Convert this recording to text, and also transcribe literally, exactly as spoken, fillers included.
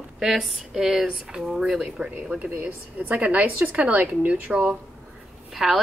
This is really pretty. Look at these. It's like a nice, just kind of like neutral palette.